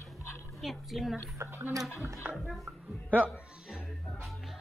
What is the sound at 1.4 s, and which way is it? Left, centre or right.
Speech, right.